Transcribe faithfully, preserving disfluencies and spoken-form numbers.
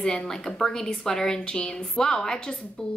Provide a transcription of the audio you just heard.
In like a burgundy sweater and jeans. Wow, I just blew